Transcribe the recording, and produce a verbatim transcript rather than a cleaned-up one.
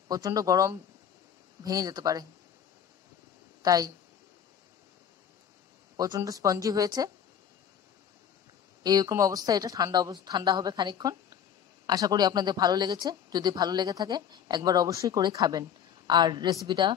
প্রচণ্ড গরম, ভেঙে যেতে পারে, তাই প্রচণ্ড স্পঞ্জি হয়েছে। এইরকম অবস্থায় এটা ঠান্ডা ঠান্ডা হবে খানিকক্ষণ। আশা করি আপনাদের ভালো লেগেছে। যদি ভালো লেগে থাকে একবার অবশ্যই করে খাবেন। আর রেসিপিটা।